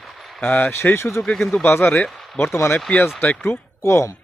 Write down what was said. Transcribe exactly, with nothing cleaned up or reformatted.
আহ, সেই সুযোগে কিন্তু বাজারে বর্তমানে পেঁয়াজটা একটু কম।